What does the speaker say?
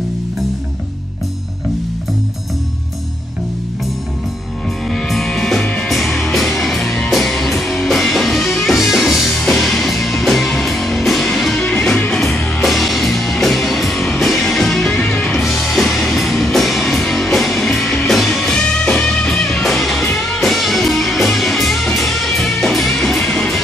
(no speech)